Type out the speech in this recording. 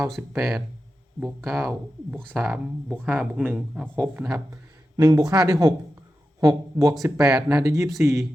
98บวก9บวก3บวก5บวก1เอาครบนะครับ1บวก5ได้6 6บวก18นะได้24